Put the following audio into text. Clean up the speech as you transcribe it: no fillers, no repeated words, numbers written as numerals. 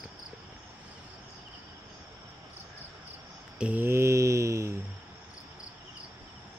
A.